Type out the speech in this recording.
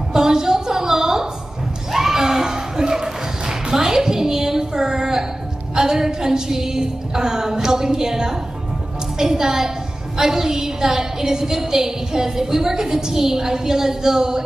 Bonjour tout le monde. My opinion for other countries helping Canada is that I believe that it is a good thing because if we work as a team, I feel as though